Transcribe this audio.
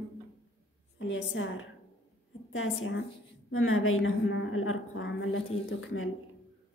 اليسار التاسعة، وما بينهما الأرقام التي تكمل.